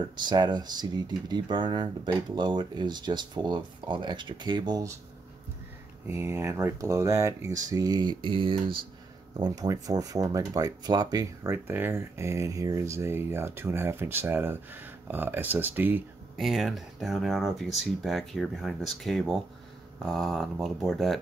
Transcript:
SATA CD DVD burner. The bay below it is just full of all the extra cables. And right below that, you can see is the 1.44 megabyte floppy right there. And here is a 2.5 inch SATA SSD. And down there, I don't know if you can see back here behind this cable on the motherboard, that